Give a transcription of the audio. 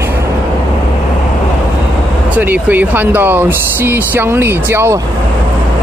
这里可以看到西乡立交啊。